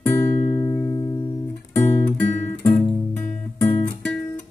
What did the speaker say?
(no speech)